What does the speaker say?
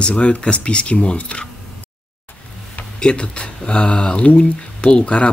Называют «Каспийский монстр». Этот лунь, полукорабль.